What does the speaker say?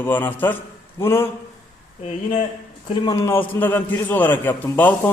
Bu anahtar. Bunu yine klimanın altında ben priz olarak yaptım. Balkon.